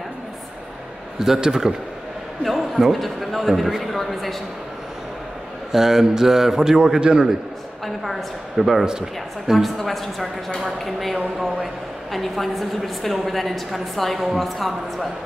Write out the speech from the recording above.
Yes. Is that difficult? No, it hasn't been difficult. No, they've been a really good organisation. And what do you work at generally? I'm a barrister. You're a barrister. Yeah, so I practice on the Western Circuit. I work in Mayo and Galway, and you find there's a little bit of spillover then into kind of Sligo, Roscommon as well.